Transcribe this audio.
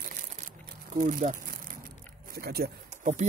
Kurde. Czekajcie, popiję.